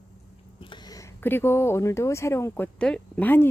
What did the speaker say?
그리고 오늘도 새로운 꽃들 많이.